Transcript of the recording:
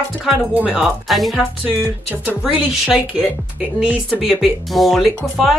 Have to kind of warm it up, and you have to really shake it. It needs to be a bit more liquefied.